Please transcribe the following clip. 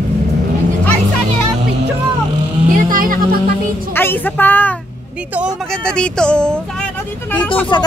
Ay, saan yan? Picture! Hindi na tayo nakapagpa-picture. Ay, isa pa. Dito oh, maganda dito oh. Saan? O, dito na Dito sa